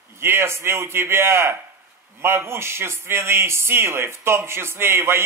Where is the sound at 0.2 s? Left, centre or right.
Right.